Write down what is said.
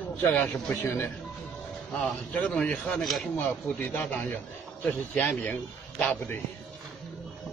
这个是不行的，啊，这个东西和那个什么部队打仗一样，这是尖兵大部队。